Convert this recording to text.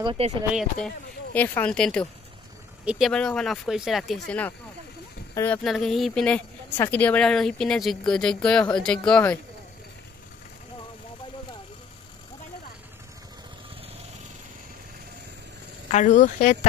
আগতে আছিল আৰু ইয়াতে এই ফাউণ্টেইনটো এতিয়া বাৰু অকণমান অফ কৰিছে, ৰাতি হৈছে ন। আৰু আপোনালোকে সেইপিনে চাকি দিব পাৰে আৰু সেইপিনে যজ্ঞ হয়। আৰু সেই।